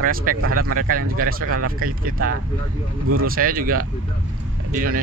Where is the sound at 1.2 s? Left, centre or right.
Right.